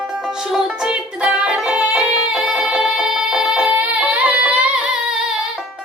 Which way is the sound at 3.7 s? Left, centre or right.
Right.